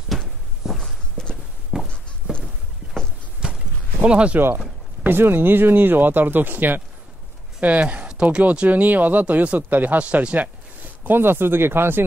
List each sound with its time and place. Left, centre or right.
0.6 s walk: centre
1.2 s walk: centre
1.7 s a sound: centre
4.0 s speech: right
5.0 s speech: right
7.6 s speech: right
11.1 s speech: right